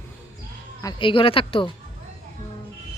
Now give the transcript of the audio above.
আর এই ঘরে থাকতো?